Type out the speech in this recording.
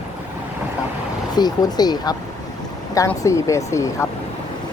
นะครับ4คูณ4ครับ กลาง 4 เบส4ครับ